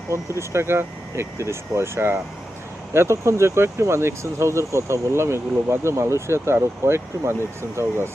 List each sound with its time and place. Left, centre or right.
0.1 s speech: right